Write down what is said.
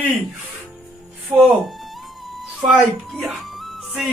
3, 4, 5, 6.